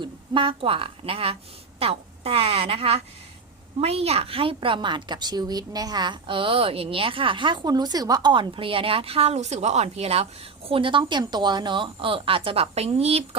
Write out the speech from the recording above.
นมากกว่านะคะ แต่นะคะ ไม่อยากให้ประมาทกับชีวิตนะคะ เออ อย่างเงี้ยค่ะ ถ้าคุณรู้สึกว่าอ่อนเพลียนะคะ ถ้ารู้สึกว่าอ่อนเพลียแล้ว คุณจะต้องเตรียมตัวแล้วเนอะเออ อาจจะแบบไปงีบ